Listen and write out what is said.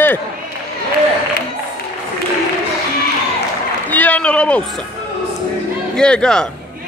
Yeah, God.